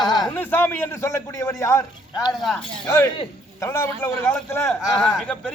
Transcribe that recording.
முனுசாமி என்று சொல்லக்கூடியவர் யார்? யாருங்க? ஏய், திருநாவட்டில் ஒரு காலத்துல மிகப்பெரிய.